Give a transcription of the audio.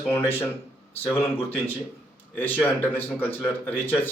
Foundation సేవలను గుర్తించి Asia international cultural research.